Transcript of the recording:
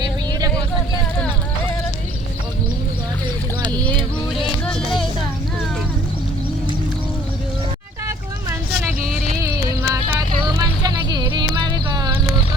మాటకు మంచనగిరి, మాటకు మంచనగిరి, మదిగోలు.